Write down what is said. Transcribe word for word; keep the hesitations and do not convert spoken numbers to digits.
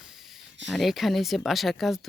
আর এখানে যে বাসার কাজ।